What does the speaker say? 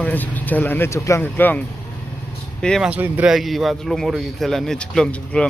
Jalane joglang-jeglong. Piye Mas Lindra iki Watulumur iki dalane jeglong-jeglong.